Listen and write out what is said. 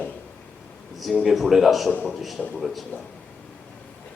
ঝিঙ্গে ফুলের আসর প্রতিষ্ঠা করেছিলাম।